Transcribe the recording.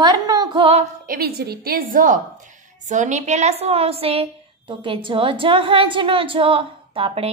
ઘરનો ઘ. એવી જ રીતે ઝ. ઝની પહેલાં શું આવશે? તો કે જ, જહાજનો જ. તો આપણે